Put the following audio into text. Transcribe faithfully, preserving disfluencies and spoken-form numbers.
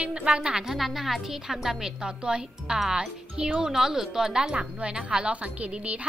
บางด่านเท่านั้นนะคะที่ทำ damage ต่อตัวอ่าฮิวเนาะหรือตัวด้านหลังด้วยนะคะลองสังเกตดีๆ